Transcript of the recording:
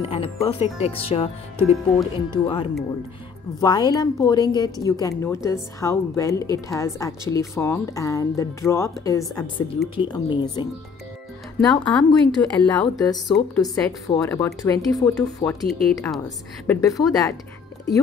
And a perfect texture to be poured into our mold. While I'm pouring it, you can notice how well it has actually formed and the drop is absolutely amazing. Now I'm going to allow the soap to set for about 24 to 48 hours. But before that, you